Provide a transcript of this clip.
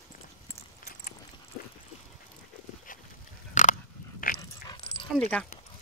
Komm, Digga.